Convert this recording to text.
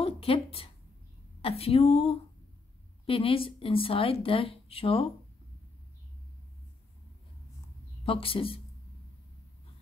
Kept a few pennies inside the shoe boxes.